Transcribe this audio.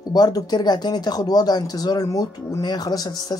وبرضه بترجع تاني تاخد وضع انتظار الموت وان هي خلاص هتستسلم.